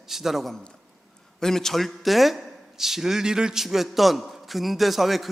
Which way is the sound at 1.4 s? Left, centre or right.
Centre.